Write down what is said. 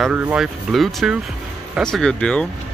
Battery life, Bluetooth, that's a good deal.